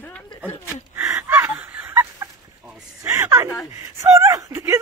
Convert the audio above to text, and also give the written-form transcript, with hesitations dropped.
아니, 손을 어떻게.